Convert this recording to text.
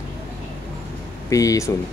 ปี